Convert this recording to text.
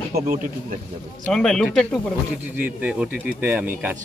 কবে ওটিটিতে দেখা যাবে? সালমান ভাই, লুকটা একটু উপরে। ওটিটিতে আমি কাজ।